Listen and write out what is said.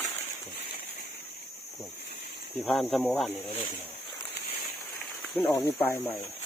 ที่ผ่านสมวานนี่แล้วเด้อพี่น้อง มันออกอยู่ปลายใหม่